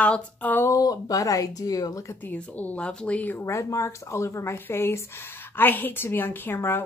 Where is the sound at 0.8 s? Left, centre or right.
Left.